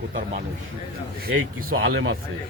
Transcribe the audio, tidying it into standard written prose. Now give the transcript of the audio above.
তার মানুষ, এই কিছু আলেম আছে।